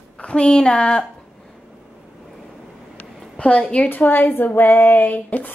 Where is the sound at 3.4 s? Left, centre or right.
Left.